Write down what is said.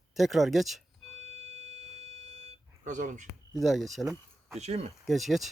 Tekrar geç. Kazalım şimdi. Bir daha geçelim. Geçeyim mi? Geç geç.